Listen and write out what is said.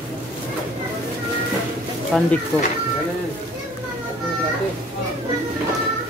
Sandik ko.